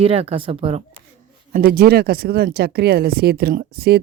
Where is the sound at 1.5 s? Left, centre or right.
Right.